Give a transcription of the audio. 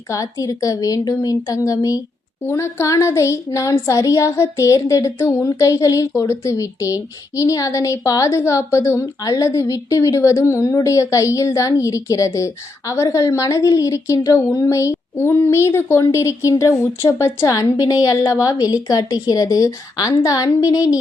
காத்திருக்க வேண்டும் என் தங்கமே. உனக்கானதை நான் சரியாக தேர்ந்தெடுத்து உன் கைகளில் கொடுத்து விட்டேன். இனி அதனை பாதுகாப்பதும் அல்லது விட்டுவிடுவதும் உன்னுடைய கையில்தான் இருக்கிறது. அவர்கள் மனதில் இருக்கின்ற உண்மை உன் மீது கொண்டிருக்கின்ற உச்சபட்ச அன்பினை அல்லவா வெளிக்காட்டுகிறது. அந்த அன்பினை நீ